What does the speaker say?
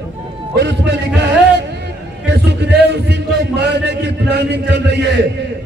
और उसमें लिखा है कि सुखदेव सिंह को मारने की प्लानिंग चल रही है।